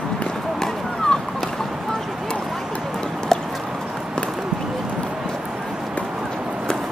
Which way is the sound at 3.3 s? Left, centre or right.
Centre.